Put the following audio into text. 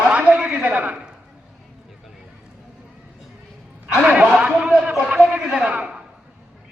वाचलं किती जणांना आणि वाचून ते पटलं किती जणांना?